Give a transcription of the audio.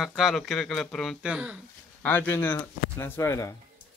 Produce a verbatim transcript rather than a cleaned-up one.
Caro quiere que le preguntemos. Ahí viene la suegra.